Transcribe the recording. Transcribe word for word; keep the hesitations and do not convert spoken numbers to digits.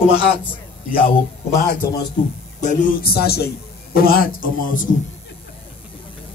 Ó máa act ìyàwó, ó máa act ọmọ school pẹ̀lú sáṣọ yìí, ó máa act ọmọ school.